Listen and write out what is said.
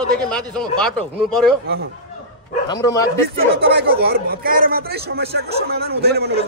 देखि माथिसम्म बाटो हुनु पर्यो। हाम्रो माग बिचमा तपाईँको घर भत्काएर मात्रै समस्याको समाधान हुँदैन भन्नु।